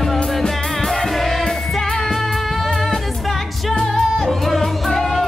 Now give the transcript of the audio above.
Satisfaction.